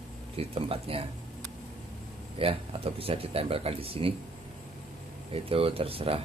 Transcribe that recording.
di tempatnya ya, atau bisa ditempelkan di sini, itu terserah.